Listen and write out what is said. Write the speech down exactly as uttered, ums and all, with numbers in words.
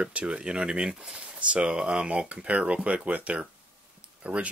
To it, you know what I mean? So um, I'll compare it real quick with their original.